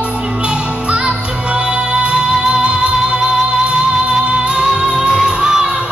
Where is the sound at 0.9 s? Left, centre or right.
Right.